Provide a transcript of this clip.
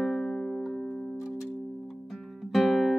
(no speech)